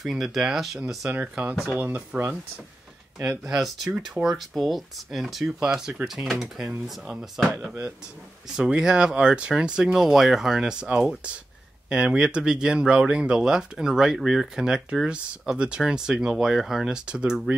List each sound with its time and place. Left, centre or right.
0.0 s speech: centre
1.8 s speech: right
3.3 s speech: centre
8.5 s speech: centre